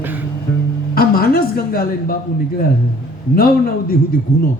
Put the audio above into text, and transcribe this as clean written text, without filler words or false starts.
આ માનસ ગંગા લઈને બાપુ નીકળ્યા છે. 9 9 દી સુધી ગુનો.